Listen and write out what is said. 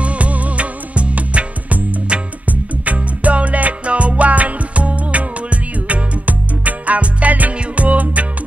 Don't let no one fool you. I'm telling you.